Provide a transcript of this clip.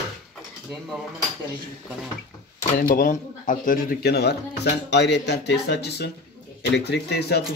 Benim babamın aktarıcı dükkanı var. Senin babanın aktarıcı dükkanı var. Sen ayrıyetten tesisatçısın. Elektrik tesisatı.